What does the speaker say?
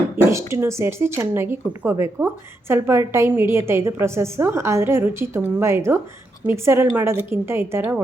ಇದಿಷ್ಟನ್ನು ಸೇರಿಸಿ ಚೆನ್ನಾಗಿ ಕುಟ್ಕೋಬೇಕು. ಸ್ವಲ್ಪ ಟೈಮ್ ಹಿಡಿಯುತ್ತೆ ಇದು ಪ್ರೊಸೆಸ್ಸು, ಆದರೆ ರುಚಿ ತುಂಬ ಇದು. ಮಿಕ್ಸರಲ್ಲಿ ಮಾಡೋದಕ್ಕಿಂತ ಈ ಥರ.